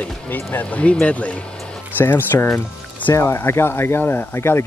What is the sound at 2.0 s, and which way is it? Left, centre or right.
Speech, left.